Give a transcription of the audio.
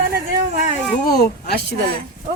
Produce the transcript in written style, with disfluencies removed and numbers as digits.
যেও ভাই। বুবু আসছি তাহলে।